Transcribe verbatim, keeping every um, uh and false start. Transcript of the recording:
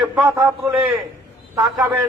মাথা তুলে তাকাবেন।